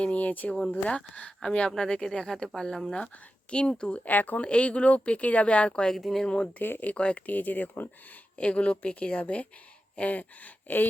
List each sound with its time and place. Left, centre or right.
0.0 s speech: left
1.7 s speech: centre
4.0 s speech: left
4.4 s speech: left
5.9 s speech: centre
6.2 s speech: left
6.6 s speech: left
6.9 s speech: left
7.3 s speech: left
8.4 s speech: left
9.9 s a sound: left